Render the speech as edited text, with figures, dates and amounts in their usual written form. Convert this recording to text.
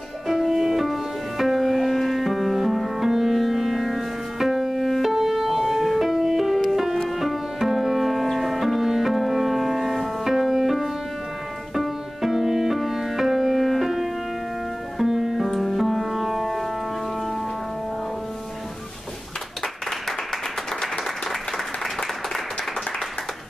(no speech)